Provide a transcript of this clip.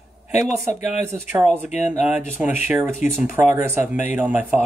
Hey, what's up guys? It's Charles again. I just want to share with you some progress I've made on my